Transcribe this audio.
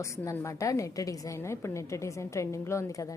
వస్తుందన్నమాట net design. ఇప్పుడు net design ట్రెండింగ్లో ఉంది కదా.